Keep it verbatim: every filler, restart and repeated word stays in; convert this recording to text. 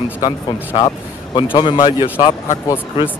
Stand vom Sharp und schauen wir mal ihr Sharp Aquos Crystal.